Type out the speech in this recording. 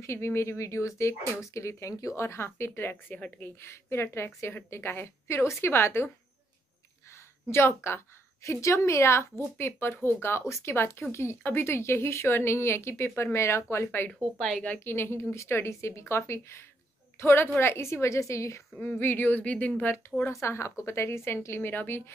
फिर भी मेरी वीडियोस देखते हैं, उसके लिए thank you. और हाँ, फिर ट्रैक से हट गई, मेरा ट्रैक से हटने का है। फिर उसके बाद जॉब का, फिर जब मेरा वो पेपर होगा उसके बाद, क्योंकि अभी तो यही श्योर नहीं है कि पेपर मेरा क्वालिफाइड हो पाएगा कि नहीं, क्योंकि स्टडी से भी काफ़ी थोड़ा थोड़ा इसी वजह से वीडियोस भी दिन भर थोड़ा सा, आपको पता है रिसेंटली मेरा भी।